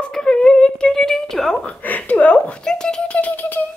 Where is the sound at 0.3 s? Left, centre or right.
Centre.